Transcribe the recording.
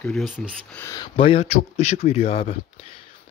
Görüyorsunuz. Baya çok ışık veriyor abi.